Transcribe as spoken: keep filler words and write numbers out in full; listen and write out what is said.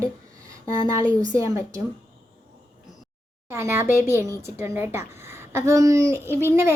നാളെ യൂസ് ചെയ്യാൻ പറ്റും. ഷനാ ബേബി എണീച്ചിട്ടുണ്ട് കേട്ടോ. അപ്പം പിന്നെ.